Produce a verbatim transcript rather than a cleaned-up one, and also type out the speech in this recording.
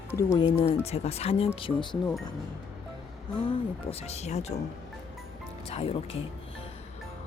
그리고 얘는 제가 사 년 키운 스노우방울. 아, 뽀샤시하죠. 자, 요렇게.